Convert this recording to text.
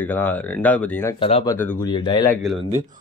இருக்கலாம். ரெண்டாவது பார்த்தீங்கன்னா கதாபாத்திரத்துக்குரிய டைலாக்குகள் வந்து.